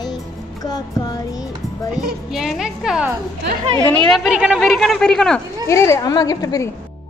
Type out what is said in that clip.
மைக்காரி by. எனக்கா? இதை நீ தான் பிரிக்கணும், பிரிக்கணும், பிரிக்கணும். இரு இரு, அம்மா கிஃப்ட் பிரி.